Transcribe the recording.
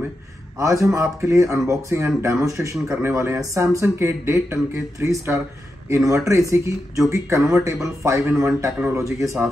आज हम आपके लिए unboxing and demonstration करने वाले हैं सैमसंग के 1.5 टन के 3 star inverter AC की, जो कि convertible 5 in 1 technology के साथ।